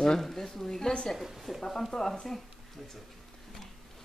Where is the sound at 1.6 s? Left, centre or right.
Centre.